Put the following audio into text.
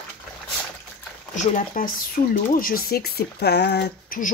Je la passe sous l'eau. Je sais que c'est pas toujours